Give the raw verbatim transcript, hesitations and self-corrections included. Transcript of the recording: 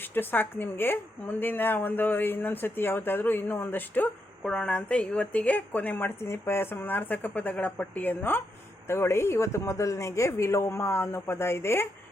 ಇಷ್ಟು ಸಾಕು ನಿಮಗೆ. ಮುಂದಿನ ಒಂದು ಇನ್ನೊಂದು ಸತಿ ಯಾವತ್ತಾದರೂ ಇನ್ನೂ ಒಂದಷ್ಟು ಕೊಡೋಣ ಅಂತ ಇವತ್ತಿಗೆ ಕೊನೆ ಮಾಡ್ತೀನಿ. ಪ ಸಮಾನಾರ್ಥಕ ಪದಗಳ ಪಟ್ಟಿಯನ್ನು ತಗೊಳ್ಳಿ. ಇವತ್ತು ಮೊದಲನೆಗೆ ವಿಲೋಮ ಅನ್ನೋ ಪದ ಇದೆ.